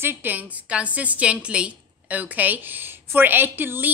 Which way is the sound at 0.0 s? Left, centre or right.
Right.